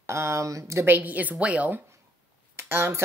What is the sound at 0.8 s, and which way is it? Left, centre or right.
Speech, right.